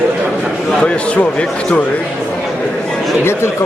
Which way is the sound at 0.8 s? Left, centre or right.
Left.